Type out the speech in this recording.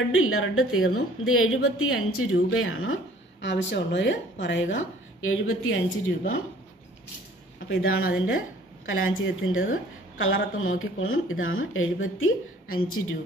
റെഡില്ല, red തീർന്നു. ഇത് 75 രൂപയാണ്. ആവശ്യമുള്ളവർ പറയുക. 75 രൂപ. അപ്പോൾ ഇതാണ് അതിന്റെ കലാഞ്ചിയത്തിന്റെത്. കളറൊക്കെ നോക്കിക്കൊള്ളണം. ഇതാണ് 75 രൂപ.